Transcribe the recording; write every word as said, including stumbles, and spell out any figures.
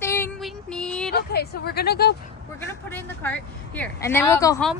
Thing we need. Okay, so we're gonna go, we're gonna put it in the cart here. And then um, we'll go home.